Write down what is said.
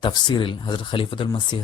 തഫ്സീറിൽ ഹസ്രത്ത് ഖലീഫത്തുൽ മസീഹ്.